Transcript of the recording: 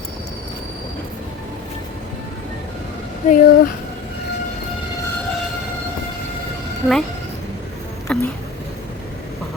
അയ്യോ, അമ്മേ അമ്മേ.